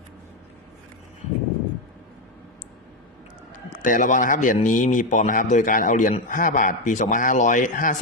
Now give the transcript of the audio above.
แต่ระวังนะครับเหรียญนี้มีปลอมนะครับ โดยการเอาเหรียญ5 บาทปี 2550